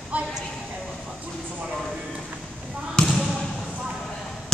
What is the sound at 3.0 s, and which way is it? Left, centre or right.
Basketball bounce, centre.